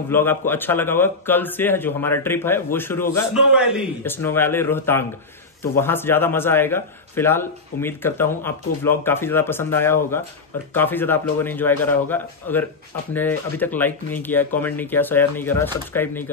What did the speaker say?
Vlog आपको अच्छा लगा होगा। कल से जो हमारा ट्रिप है वो शुरू होगा स्नो वैली रोहतांग, तो वहां से ज्यादा मजा आएगा। फिलहाल उम्मीद करता हूं आपको व्लॉग काफी ज्यादा पसंद आया होगा और काफी ज्यादा आप लोगों ने एंजॉय करा होगा। अगर आपने अभी तक लाइक नहीं किया, कमेंट नहीं किया, शेयर नहीं करा, सब्सक्राइब नहीं करा।